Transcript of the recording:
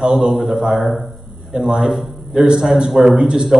Held over the fire in life. There's times where we just don't.